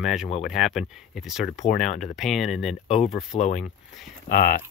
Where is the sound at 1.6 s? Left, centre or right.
Left.